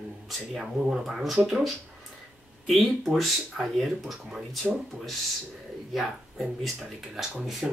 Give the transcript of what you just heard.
Sería muy bueno para nosotros. Y pues ayer, pues como he dicho, pues ya en vista de que las condiciones